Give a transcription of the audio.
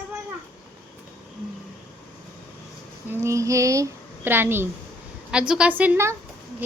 आणि हे प्राणी अजूक असेल ना?